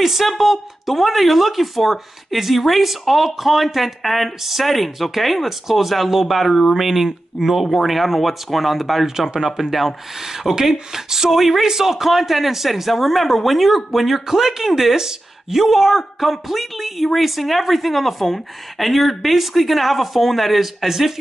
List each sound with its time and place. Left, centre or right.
0.0 s a woman's voice: centre
10.3 s a woman's voice: centre
20.8 s speech: centre